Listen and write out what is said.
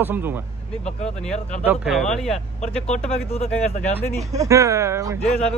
समझूंगा। नहीं बकरा तो नहीं यार, करदा तो भरावां वाली आ, पर जे कुट पै गई तू तो कहेगा अस तां जांदे नहीं। जे सानू।